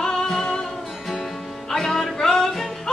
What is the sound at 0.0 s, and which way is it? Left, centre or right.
Music, centre.